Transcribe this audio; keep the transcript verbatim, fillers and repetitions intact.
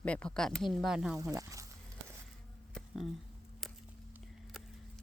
แบบผักกาดหินบ้านเฮาหั่นล่ะ อืม